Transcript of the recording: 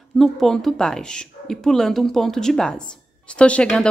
no ponto baixo e pulando um ponto de base. Estou chegando